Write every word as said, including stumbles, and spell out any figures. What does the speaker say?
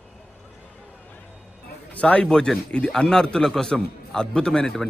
సాయి భోజన్ ఇది అన్నార్తుల కోసం అద్భుతమైనటువంటి.